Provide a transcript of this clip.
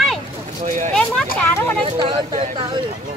Đem hết cà đó qua đây. Từ từ.